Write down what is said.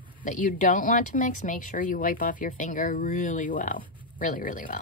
that you don't want to mix, make sure you wipe off your finger really well. Really, really well.